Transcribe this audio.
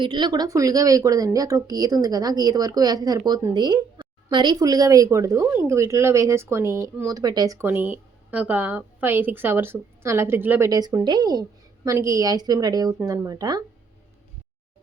వీటిలో కూడా ఫుల్గా వేయకూడదండి. అక్కడ ఒక గీత ఉంది కదా, ఆ గీత వరకు వేస్తే సరిపోతుంది. మరీ ఫుల్గా వేయకూడదు. ఇంక వీటిల్లో వేసేసుకొని మూత పెట్టేసుకొని ఒక 5-6 అవర్స్ అలా ఫ్రిడ్జ్లో పెట్టేసుకుంటే మనకి ice cream ready అవుతుందన్నమాట.